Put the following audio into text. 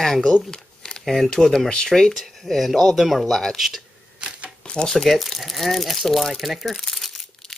Angled, and two of them are straight, and all of them are latched. Also get an SLI connector.